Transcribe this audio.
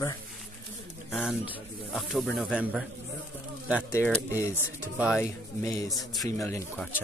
And October, November, that there is to buy maize 3 million kwacha.